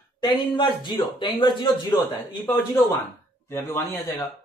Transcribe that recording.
Tan inverse 0, tan inverse 0 0 होता है, e power 0 1, तो यहाँ पे 1 ही आ जाएगा।